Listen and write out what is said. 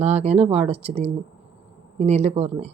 ఎలాగైనా వాడచ్చు దీన్ని, ఈ నెల్లికూరని.